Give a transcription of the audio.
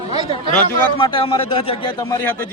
રજૂઆત માટે અમારે 10 જગ્યાએ તમારી હાથે.